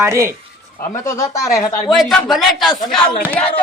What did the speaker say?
અરે અમે તો જતા રહે તારે. ઓય તો ભલે ટસકા ઉડી ગયા.